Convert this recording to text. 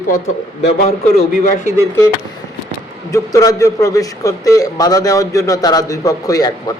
পথ ব্যবহার করে অভিবাসীদেরকে যুক্তরাজ্য প্রবেশ করতে বাধা দেওয়ার জন্য তারা দুই পক্ষই একমত।